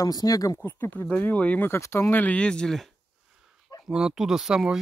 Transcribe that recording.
Там снегом кусты придавило, и мы как в тоннеле ездили. Вон оттуда с самого